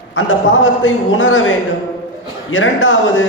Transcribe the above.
அந்த பாவத்தை உணர வேண்டும். இரண்டாவது,